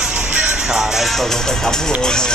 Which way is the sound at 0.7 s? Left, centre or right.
Centre.